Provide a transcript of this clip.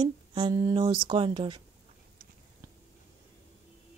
And nose contour.